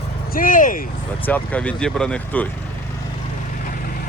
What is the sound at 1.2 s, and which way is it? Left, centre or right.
Speech, centre.